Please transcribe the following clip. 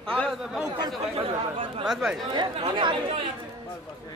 बस भाई।